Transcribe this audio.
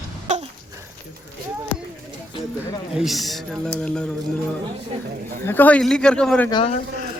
Ice, ಎಲ್ಲರೂ ಎಲ್ಲರೂ ಬಂದರು. ಯಾಕೋ ಇಲ್ಲಿ ಕರ್ಕೊಂಬರಕ.